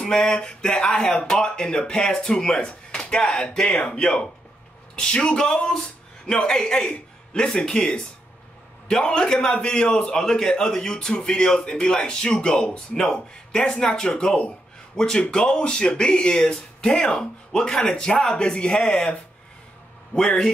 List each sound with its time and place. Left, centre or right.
0.0 s a man's voice: left
20.1 s a man's voice: left